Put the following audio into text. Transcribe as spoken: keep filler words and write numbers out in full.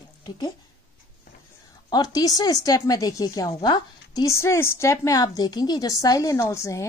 ठीक है। और तीसरे स्टेप में देखिए क्या होगा, तीसरे स्टेप में आप देखेंगे जो साइलेनॉल्स हैं।